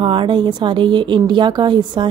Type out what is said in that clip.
पहाड़ है ये सारे, ये इंडिया का हिस्सा।